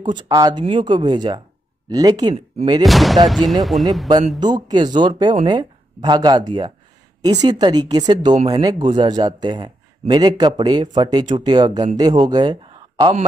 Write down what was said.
कुछ आदमियों को भेजा, लेकिन मेरे पिताजी ने उन्हें बंदूक के जोर पे उन्हें भगा दिया। इसी तरीके से 2 महीने गुजर जाते हैं। मेरे कपड़े फटे चुटे और गंदे हो गए। अब।